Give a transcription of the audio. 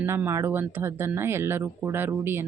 ಮಾಡುವಂತಹದ್ದನ್ನು ಎಲ್ಲರೂ ಕೂಡ ರೂಢಿಯನ್ನು.